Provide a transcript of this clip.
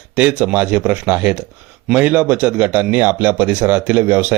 तेच माझे प्रश्न आहेत. महिला बचत गटांनी आपल्या परिसरातील व्यवसाय.